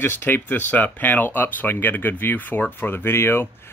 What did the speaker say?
Just tape this panel up so I can get a good view for it for the video.